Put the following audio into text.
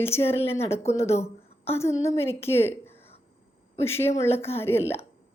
വീൽചെയറിൽ ഞാൻ നടക്കുന്നതോ അതൊന്നും എനിക്ക് വിഷയമുള്ള കാര്യമല്ല.